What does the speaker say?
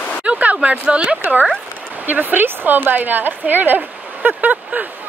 Heel koud, maar het is wel lekker hoor. Je bevriest gewoon bijna. Echt heerlijk.